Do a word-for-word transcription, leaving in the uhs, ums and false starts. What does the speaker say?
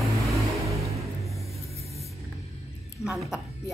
Mantap.